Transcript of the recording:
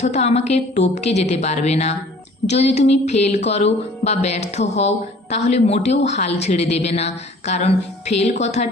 আমাকে টপকে যেতে পারবে না। যদি তুমি ফেল করো বা ব্যর্থ হও, তাহলে মোটেও হাল ছেড়ে দেবে না, কারণ ফেল কথা।